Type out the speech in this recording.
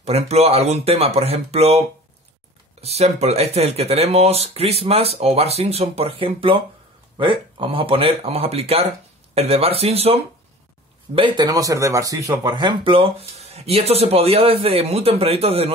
Por ejemplo, algún tema, por ejemplo, Sample, este es el que tenemos, Christmas o Bart Simpson, por ejemplo. ¿Veis? Vamos a aplicar el de Bart Simpson. ¿Veis? Tenemos el de Bart Simpson, por ejemplo. Y esto se podía desde muy tempranito, desde